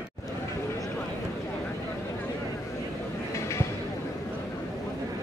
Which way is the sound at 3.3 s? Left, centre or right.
Left.